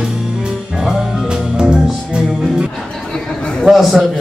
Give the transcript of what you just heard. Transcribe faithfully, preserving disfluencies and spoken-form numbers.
Under my skin. Last.